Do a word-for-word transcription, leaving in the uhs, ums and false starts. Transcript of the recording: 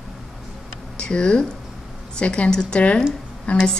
Two, second to third, on the